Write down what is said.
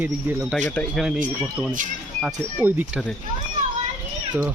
এদিক দিয়ে এলাম, টাইগারটা এখানে নেই বর্তমানে, আছে ওই দিকটাতে। তো।